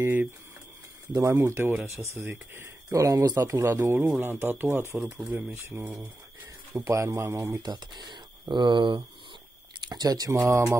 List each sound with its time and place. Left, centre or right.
0.0 s speech: right
1.1 s speech: right
2.9 s speech: right
3.3 s speech: right
6.7 s speech: right
7.6 s speech: right
9.8 s speech: right
10.3 s speech: right